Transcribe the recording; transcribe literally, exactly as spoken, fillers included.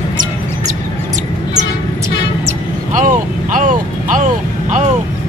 Au, au, au, au.